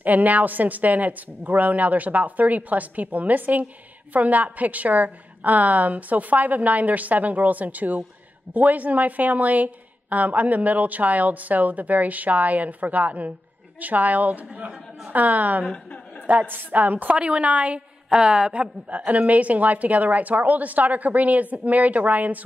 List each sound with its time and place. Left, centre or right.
0.0 s a woman's voice: right
17.2 s a woman's voice: right
18.1 s a woman's voice: right
18.9 s a woman's voice: right